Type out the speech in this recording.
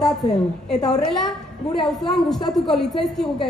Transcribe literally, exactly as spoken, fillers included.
Aldatzen. Eta horrela, gure auzoan gustatuko litzaizkiguke.